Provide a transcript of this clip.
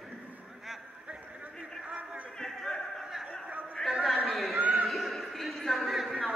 Татами 3. Встреча за выход в финал.